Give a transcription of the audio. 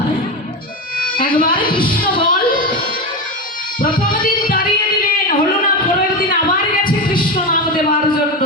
একবার কৃষ্ণ বল। প্রথম দিন দাঁড়িয়ে দিলেন, হলো না, পরের দিন আবার গেছে কৃষ্ণ নাম দেওয়ার জন্য।